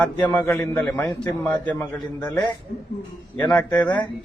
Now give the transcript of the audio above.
ಮಾಧ್ಯಮಗಳಿಂದಲೇ, main stream ಮಾಧ್ಯಮಗಳಿಂದಲೇ ಏನಾಗ್ತಾ ಇದೆ?